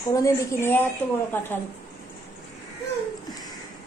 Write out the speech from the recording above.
কোনোদিন দেখিনি এত বড় কাঁঠাল।